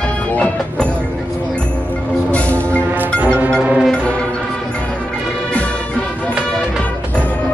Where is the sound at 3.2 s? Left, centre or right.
Right.